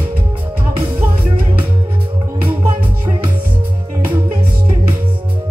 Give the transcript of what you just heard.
I was wondering for the waitress and the mistress.